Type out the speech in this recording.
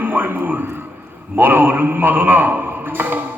মই মোৰ মৰণ উন্মাদনা।